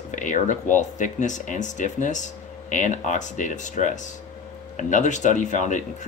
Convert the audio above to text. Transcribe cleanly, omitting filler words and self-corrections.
Of aortic wall thickness and stiffness and oxidative stress. Another study found it